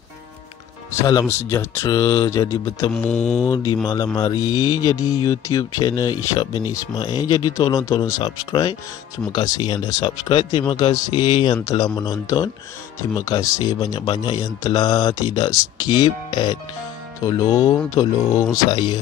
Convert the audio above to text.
Salam sejahtera. Jadi bertemu di malam hari. Jadi YouTube channel Ishak bin Ismail. Jadi tolong-tolong subscribe. Terima kasih yang dah subscribe. Terima kasih yang telah menonton. Terima kasih banyak-banyak yang telah tidak skip ad. Tolong, tolong saya.